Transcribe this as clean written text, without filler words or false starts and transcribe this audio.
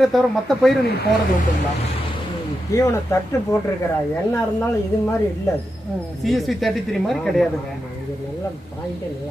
தவிர மற்ற பயிர் நீங்கள் போடுறது உண்டுங்களா? தீவன தட்டு போட்டிருக்கிறா, என்ன இருந்தாலும் இது மாதிரி இல்லை. அது CSV 33 மாதிரி கிடையாதுங்க. இது நல்ல பாயிண்ட்டு நல்லா.